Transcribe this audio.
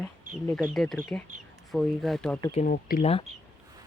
ಇಲ್ಲಿ ಗದ್ದೆ ಹತ್ರಕ್ಕೆ. ಸೊ ಈಗ ತೋಟಕ್ಕೇನು ಹೋಗ್ತಿಲ್ಲ.